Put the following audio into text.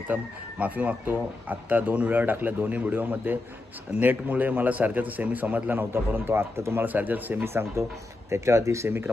माफी मागतो. आत्ता दोन व्हिडिओ टाकल्या, दोन्ही व्हिडिओमध्ये नेटमुळे मला सर्जाचा सेमी समजला नव्हता, परंतु आत्ता तुम्हाला सर्जाचा सेमी सांगतो. त्याच्या आधी सेमी.